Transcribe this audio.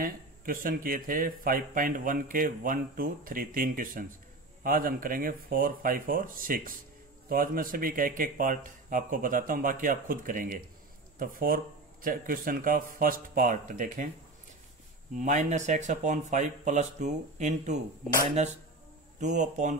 Question किए थे 5.1 के 1, 2, 3 तीन क्वेश्चन। आज हम करेंगे 4, 5 और 6। तो आज मैं सभी का एक एक पार्ट आपको बताता हूँ, बाकी आप खुद करेंगे। तो 4 क्वेश्चन का फर्स्ट पार्ट देखें, minus x upon 5 plus 2 into minus 2 upon।